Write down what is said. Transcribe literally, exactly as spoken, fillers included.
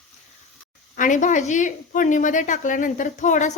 आणि भाजी फोडणीमध्ये टाकल्यानंतर थोडासा.